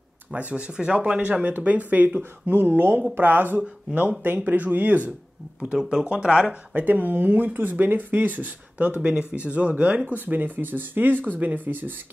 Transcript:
Mas se você fizer o planejamento bem feito, no longo prazo não tem prejuízo. Pelo contrário, vai ter muitos benefícios, tanto benefícios orgânicos, benefícios físicos, benefícios